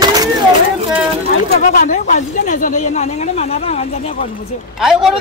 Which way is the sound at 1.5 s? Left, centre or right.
Left.